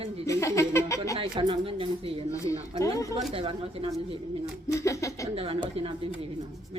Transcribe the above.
นสิจังซี่เนาะคนไทยเขานับเงินจังซี่เนาะพี่น้องอันเงินคนไต้หวันเขาสินับจังซี่พี่น้อง คนไต้หวันเขาสินับจังซี่พี่น้อง